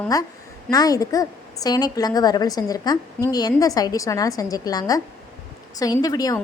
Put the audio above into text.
நான் இதுக்கு சேனைக்கிழங்கு வறுவல் செஞ்சுருக்கேன். நீங்கள் எந்த சைட் டிஷ் வேணாலும் செஞ்சுக்கலாங்க. ஸோ இந்த வீடியோ.